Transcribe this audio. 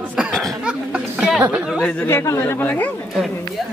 এতিয়া এখন লৈ যাব লাগে।